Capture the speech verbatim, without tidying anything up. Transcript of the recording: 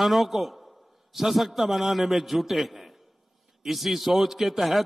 किसानों को सशक्त बनाने में जुटे हैं। इसी सोच के तहत।